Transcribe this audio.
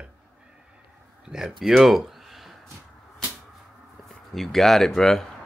Nephew. You got it, bro.